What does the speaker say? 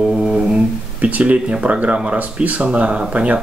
Пятилетняя программа расписана. Понятно,